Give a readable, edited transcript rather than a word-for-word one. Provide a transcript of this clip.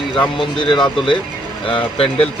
রাম মন্দিরের আদলে প্যান্ডেল।